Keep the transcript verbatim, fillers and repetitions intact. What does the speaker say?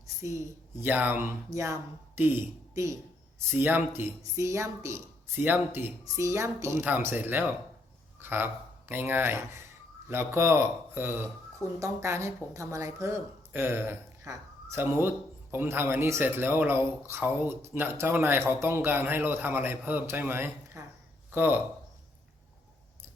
ซี ยาม ยาม ตี ตี סיימתי. ซียามตี סיימתי. ซียามตี ผมทำเสร็จแล้วครับ ง่ายๆ แล้วก็เออ คุณต้องการให้ผมทำอะไรเพิ่ม เออ ค่ะ สมมุติผมทำอันนี้เสร็จแล้วเราเขาเจ้านายเขาต้องการให้เราทำอะไรเพิ่มใช่ไหม ค่ะ ก็